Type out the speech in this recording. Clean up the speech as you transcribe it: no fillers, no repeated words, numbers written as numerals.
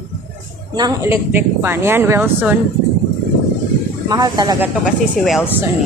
Ng electric fan. Yan, Wilson. Mahal talaga to kasi si Wilson.